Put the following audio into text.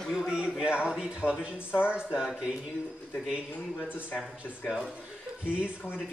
We will be reality television stars, the gay newlyweds of San Francisco. He's going to be.